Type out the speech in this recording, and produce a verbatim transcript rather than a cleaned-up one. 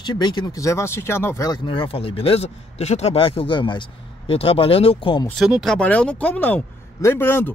Bem, quem não quiser vai assistir a novela, que eu já falei, beleza? Deixa eu trabalhar que eu ganho mais. Eu trabalhando eu como. Se eu não trabalhar eu não como não. Lembrando,